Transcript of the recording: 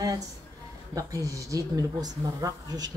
باقي جديد ملبوس مرة جوج.